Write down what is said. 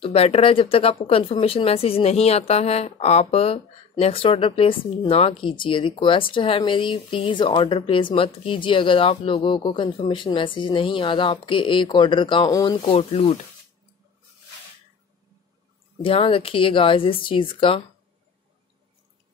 तो बेटर है जब तक आपको कंफर्मेशन मैसेज नहीं आता है आप next order place ना कीजिए। रिक्वेस्ट है मेरी, please order place मत कीजिए अगर आप लोगों को कंफर्मेशन मैसेज नहीं आ रहा आपके एक ऑर्डर का ऑन कोटलूट। ध्यान रखिए गाइस इस चीज़ का।